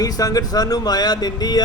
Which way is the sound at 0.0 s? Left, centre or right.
Left.